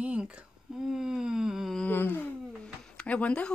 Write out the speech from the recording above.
Pink. I wonder who.